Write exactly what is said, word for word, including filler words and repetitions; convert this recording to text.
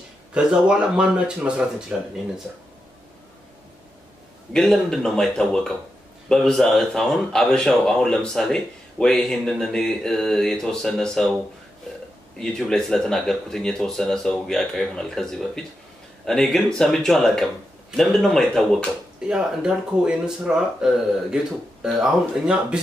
ከዛ በኋላ ማናችን መስራት እንችላለን ይህንን ስራ። ግን ለምንድን ነው የማይታወቀው? በብዛት አሁን አበሻው አሁን ለምሳሌ ወይ ይሄንን እኔ እ፣ የተወሰነ ሰው ዩቲዩብ ላይ ስለተናገርኩትኝ የተወሰነ ሰው ያውቀው ይሆናል ከዚህ በፊት። እኔ ግን ሰምቼው አላውቅም። ለምንድን ነው የማይታወቀው? ያ እንዳልከው ይህንን ስራ ጌቱ አሁን እኛ።